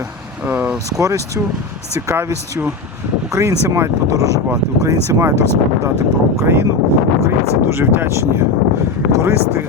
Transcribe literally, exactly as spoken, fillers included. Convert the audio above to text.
Е, З користю, з цікавістю. Українці мають подорожувати, українці мають розповідати про Україну. Українці дуже вдячні туристи.